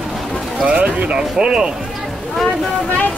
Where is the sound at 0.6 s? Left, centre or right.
Right.